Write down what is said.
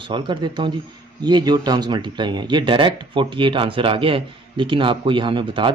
Solve कर देता हूँ जी। ये जो टर्म्स मल्टीप्लाई हैं ये डायरेक्ट 48 आंसर आ गया है, लेकिन आपको यहाँ मैं बता।